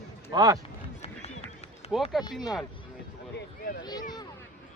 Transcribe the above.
Паш, сколько пенальти на эти ворота?